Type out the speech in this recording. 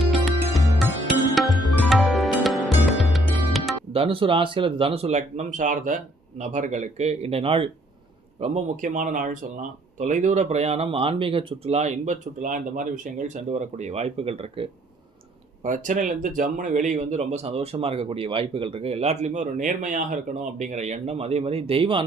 தனுசு ராசி அல்லது தனுசு லக்னம் சார்ந்த நபர்களுக்கு இந்த நாள் ரொம்ப முக்கியமான நாள்னு சொல்லலாம். தொலைதூர பிரயாணம், ஆன்மீக சுற்றுலா, இன்பச் சுற்றுலா இந்த மாதிரி விஷயங்கள் சென்று வரக்கூடிய வாய்ப்புகள் இருக்குது. பிரச்சனையிலேருந்து ஜம்முன்னு வெளியே வந்து ரொம்ப சந்தோஷமாக இருக்கக்கூடிய வாய்ப்புகள் இருக்குது. எல்லாத்துலேயுமே ஒரு நேர்மையாக இருக்கணும் அப்படிங்கிற எண்ணம், அதே மாதிரி தெய்வ